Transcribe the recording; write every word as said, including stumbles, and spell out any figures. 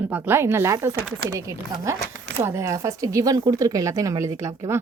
பார்க்கலாம். என்ன lateral surface area கேட்டிருக்காங்க. ஸோ அதை ஃபஸ்ட்டு கிவன் கொடுத்துருக்க எல்லாத்தையும் நம்ம எழுதிக்கலாம், ஓகேவா?